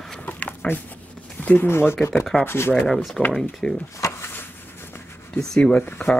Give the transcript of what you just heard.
I didn't look at the copyright. I was going to see what the